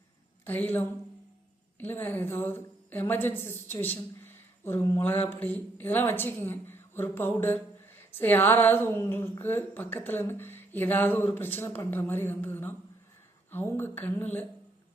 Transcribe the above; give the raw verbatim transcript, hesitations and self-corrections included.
தைலம், இல்லை வேறு ஏதாவது எமர்ஜென்சி சுச்சுவேஷன் ஒரு மிளகாப்பொடி இதெல்லாம் வச்சுக்கிங்க, ஒரு பவுடர். ஸோ யாராவது உங்களுக்கு பக்கத்தில் ஏதாவது ஒரு பிரச்சனை பண்ணுற மாதிரி வந்ததுன்னா அவங்க கண்ணில்.